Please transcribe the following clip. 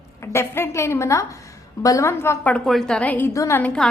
Definitely ನಿಮ್ಮನ್ನ ಬಲವಂತವಾಗಿ ಪಡ್ಕೊಳ್ತಾರೆ. ಇದು ನನಗೆ.